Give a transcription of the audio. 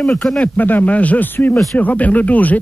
Me connaître, madame, hein. Je suis monsieur Robert Ledoux. J'ai